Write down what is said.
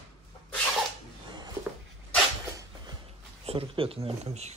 45-й, наверное, там.